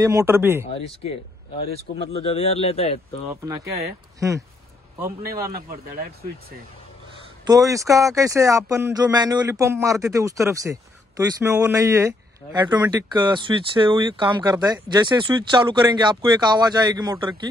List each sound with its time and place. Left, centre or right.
0.0 s speech: centre
0.7 s speech: centre
2.1 s speech: centre
3.3 s speech: centre
7.4 s speech: centre